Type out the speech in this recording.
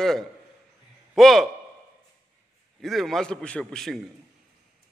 పో. ఇది master pushing.